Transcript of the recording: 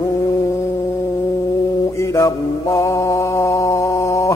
إِلَى اللَّهِ.